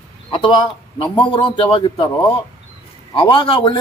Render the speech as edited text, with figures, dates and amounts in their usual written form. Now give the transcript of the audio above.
ಅಥವಾ ನಮ್ಮವರು ಅಂತ ಯಾವಾಗಿರ್ತಾರೋ ಅವಾಗ ಒಳ್ಳೆ.